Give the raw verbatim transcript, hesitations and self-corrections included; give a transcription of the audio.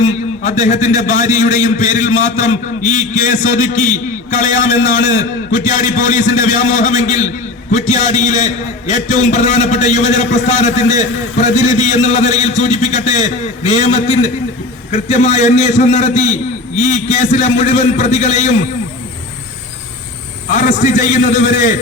അദ്ദേഹത്തിന്റെ ഭാര്യയുടെയും പേരിൽ മാത്രം ഈ കേസ് ഒതുക്കി കളയാമെന്നാണ് കുറ്റ്യാടി പോലീസിന്റെ വ്യാമോഹമെങ്കിൽ, കുറ്റ്യാടിയിലെ ഏറ്റവും പ്രധാനപ്പെട്ട യുവജന പ്രസ്ഥാനത്തിന്റെ പ്രതിനിധി എന്നുള്ള നിലയിൽ സൂചിപ്പിക്കട്ടെ, നിയമത്തിന് കൃത്യമായ അന്വേഷണം നടത്തി ഈ കേസിലെ മുഴുവൻ പ്രതികളെയും അറസ്റ്റ് ചെയ്യുന്നത് വരെ.